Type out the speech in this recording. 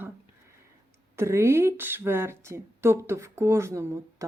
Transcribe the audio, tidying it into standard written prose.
Три чверті. Тобто в кожному